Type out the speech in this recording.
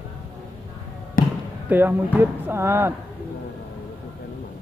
ផ្ទះមួយទៀតស្អាត។